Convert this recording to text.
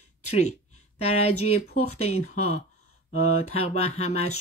3. درجه پخت اینها تقریبا همش.